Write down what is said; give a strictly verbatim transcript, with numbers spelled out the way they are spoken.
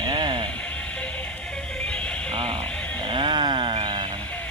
Nah. Ah, nah.